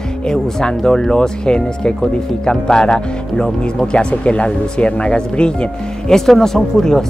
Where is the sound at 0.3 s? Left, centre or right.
Centre.